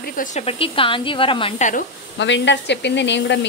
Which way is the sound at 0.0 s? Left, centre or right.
Left.